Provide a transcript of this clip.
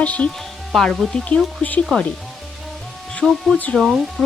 পার্বতীকেও খুশি করে। সবুজ রং।